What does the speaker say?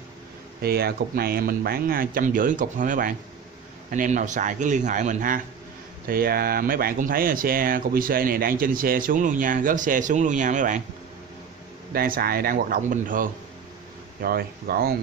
Thì cục này mình bán 150 cục thôi mấy bạn. Anh em nào xài cứ liên hệ mình ha. Thì mấy bạn cũng thấy xe cục IC này đang trên xe xuống luôn nha, rớt xe xuống luôn nha mấy bạn. Đang xài, đang hoạt động bình thường. Rồi gõ.